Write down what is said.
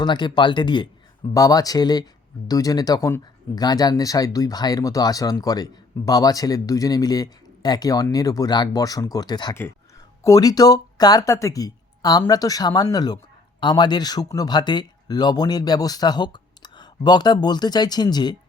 ঘটনাকে পাল্টে দিয়ে বাবা ছেলে দুজনে তখন গাঁজার নেশায় দুই ভাইয়ের মতো আচরণ করে। বাবা ছেলে দুজনে মিলে একে অন্যের ওপর রাগ বর্ষণ করতে থাকে। করি তো কার তাতে কি, আমরা তো সামান্য লোক, আমাদের শুকনো ভাতে লবণের ব্যবস্থা হোক। বক্তা বলতে চাইছেন যে।